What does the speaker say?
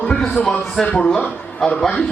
কিছু মাদ্রাসায় পড়ুয়া আর বাকি।